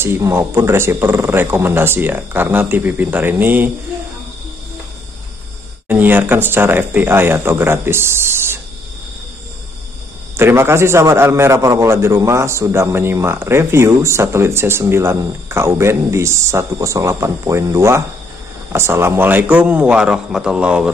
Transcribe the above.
Maupun receiver rekomendasi ya, karena TV pintar ini menyiarkan secara FTA ya, atau gratis. Terima kasih sahabat Almera Parabola di rumah sudah menyimak review satelit C9 KU band di 108.2. Assalamualaikum warahmatullahi wabarakatuh.